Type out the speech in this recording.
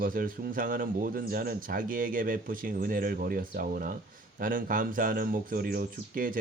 것을 숭상하는 모든 자는 자기에게 베푸신 은혜를 버렸사오나 나는 감사하는 목소리로 주께.